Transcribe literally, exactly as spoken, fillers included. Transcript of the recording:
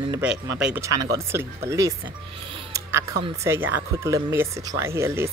In the back, my baby trying to go to sleep. But listen, I come to tell y'all a quick little message right here. Listen.